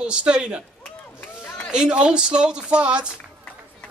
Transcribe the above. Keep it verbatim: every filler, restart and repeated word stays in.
Stenen. In ons Slotervaart.